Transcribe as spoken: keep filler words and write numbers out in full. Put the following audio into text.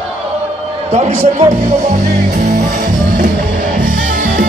Τα σε κόκκινο μαλλί.